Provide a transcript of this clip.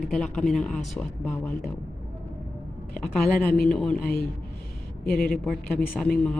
Nagdala kami ng aso at bawal daw. Kaya akala namin noon ay i-report kami sa aming mga